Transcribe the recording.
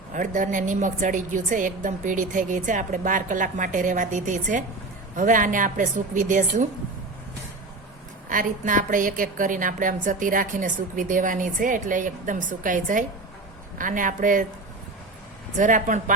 હળદરને નિમક ચડી ગયું છે, એકદમ પીળી થઈ ગઈ છે. આપણે 12 કલાક માટે રહેવા દીધી છે. હવે આને આપણે સૂકવી દેશું. આ રીતના આપણે એક એક કરીને આપણે આમ જતી રાખીને સૂકવી દેવાની છે, એટલે એકદમ સુકાઈ જાય. આને આપણે જરા પણ.